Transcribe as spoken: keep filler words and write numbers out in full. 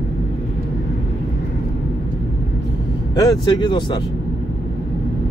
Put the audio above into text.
Evet sevgili dostlar.